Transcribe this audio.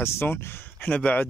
حسون. حنا بعد.